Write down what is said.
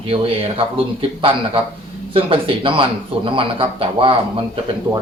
TOA นะครับรุ่นคริปตันนะครับ ซึ่งเป็นสีน้ำมันสูตรน้ำมันนะครับ แต่ว่ามันจะเป็นตัว